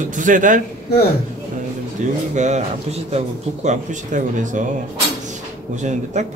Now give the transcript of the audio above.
두세 달? 네. 좀 여기가 아프시다고, 붓고 아프시다고 그래서 오셨는데 딱.